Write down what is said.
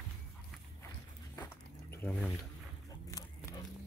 Duramıyorum da.